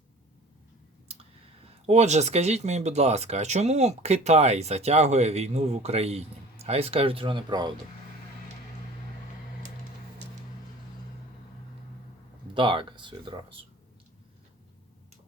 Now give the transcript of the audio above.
Отже, скажіть мені, будь ласка, а чому Китай затягує війну в Україні? Хай скажуть вони правду. Дагас відразу.